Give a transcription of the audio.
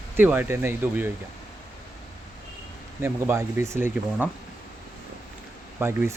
കൃത്യമായിട്ട് തന്നെ ഇത് ഉപയോഗിക്കാം. ഇനി നമുക്ക് ബാക്ക് പീസിലേക്ക് പോകണം. Back piece.